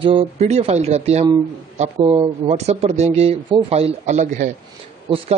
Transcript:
जो PDF file रहती है हम आपको व्हाट्सएप पर देंगे, वो फाइल अलग है, उसका।